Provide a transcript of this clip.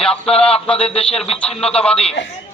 আপনারা আপনাদের দেশের বিচ্ছিন্নতাবাদী।